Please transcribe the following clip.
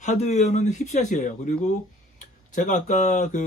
하드웨어는 힙샷이에요. 그리고 제가 아까 그